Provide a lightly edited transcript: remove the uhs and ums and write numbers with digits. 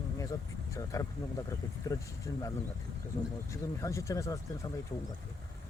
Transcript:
다른 품종보다 그렇게 뒤떨어지지는 않는 것 같아요. 그래서 뭐 지금 현 시점에서 봤을 때는 상당히 좋은 것 같아요.